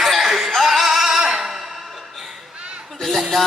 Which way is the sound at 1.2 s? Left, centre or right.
Centre.